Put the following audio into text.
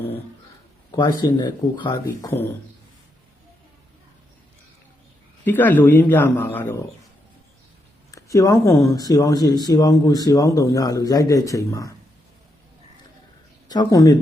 ခွာရှင်းနဲ့ကိုခါသည်ခွန်ဒီကလိုရင်းပြမှာကတော့ရှေ့ပေါင်းခွန်ရှေ့ပေါင်းရှေ့ရှေ့ပေါင်းကိုရှေ့ပေါင်း3ညလို့ရိုက်တဲ့ချိန်မှာ6ခွန်နဲ့။